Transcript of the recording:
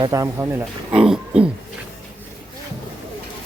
ไปตามเขานี่แหละ